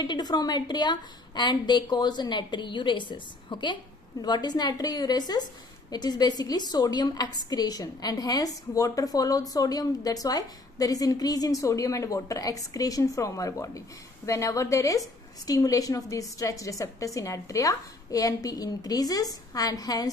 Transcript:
From atria and they cause natriuresis. Okay, what is natriuresis? It is basically sodium excretion, and hence water follows sodium. That's why there is increase in sodium and water excretion from our body. Whenever there is stimulation of these stretch receptors in atria, ANP increases and hence